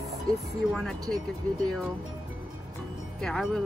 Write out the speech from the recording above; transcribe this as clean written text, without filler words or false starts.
If you want to take a video, okay, I will.